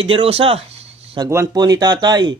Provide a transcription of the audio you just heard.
Derosa, sagwan po ni tatay.